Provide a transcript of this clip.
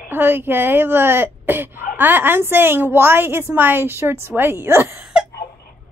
Okay, but I'm saying, why is my shirt sweaty?